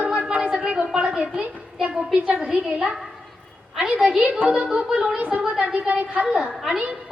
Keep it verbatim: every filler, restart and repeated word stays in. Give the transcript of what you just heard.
परमात्माने सगळे गोपाळ घेतले, त्या गोपीच्या घरी गेला आणि दही, दूध, तूप, लोणी सर्व त्या ठिकाणी खाल्लं आणि.